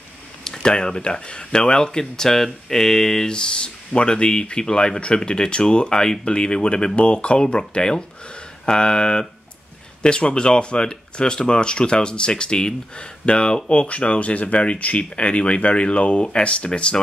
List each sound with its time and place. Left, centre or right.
0.4 s speech: centre